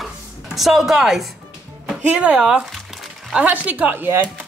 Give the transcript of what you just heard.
So guys, here they are. I actually got, yeah,